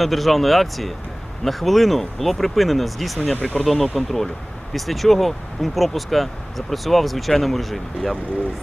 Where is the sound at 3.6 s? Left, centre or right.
Centre.